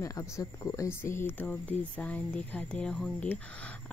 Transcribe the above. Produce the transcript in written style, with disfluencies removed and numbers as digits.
मैं आप सबको ऐसे ही टॉप डिज़ाइन दिखाते रहूँगी।